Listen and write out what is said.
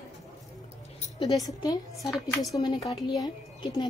तो देख सकते हैं सारे पीसेस को मैंने काट लिया है, कितने।